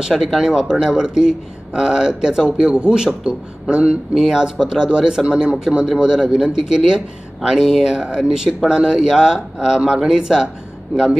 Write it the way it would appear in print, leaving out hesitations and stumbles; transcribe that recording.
अशा ठिकाणी वापरण्यावरती त्याचा उपयोग होऊ शकतो. म्हणून मी आज पत्राद्वारे सन्माननीय मुख्यमंत्री महोदयांना विनंती केली आहे आणि निश्चितपणानं या मागणीचा गांभीर्य.